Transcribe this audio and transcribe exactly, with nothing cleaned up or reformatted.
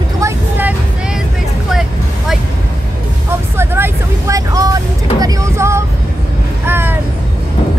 Delights Down today is basically like obviously the rides that we went on, took videos of. Um,